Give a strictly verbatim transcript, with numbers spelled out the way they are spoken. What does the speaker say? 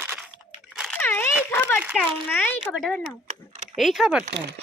না, এই খাবারটাও না, এই খাবারটা নাও। এই খাবারটা।